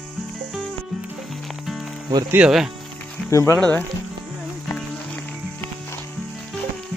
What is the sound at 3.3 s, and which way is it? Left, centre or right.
Speech, left.